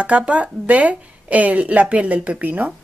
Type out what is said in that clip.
Capa de la piel del pepino.